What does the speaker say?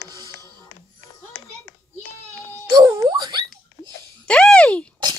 Hey!